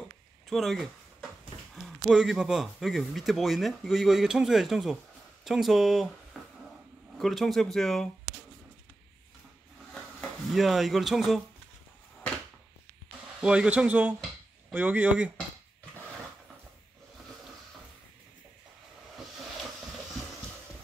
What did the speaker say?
주원아 여기. 여기 봐봐. 여기 밑에 뭐가 있네? 이거 청소해야지. 청소. 청소. 그걸로 청소해보세요. 이야, 이걸로 청소. 와, 이거 청소. 여기.